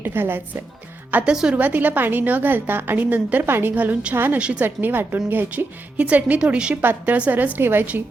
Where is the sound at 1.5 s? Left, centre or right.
Right.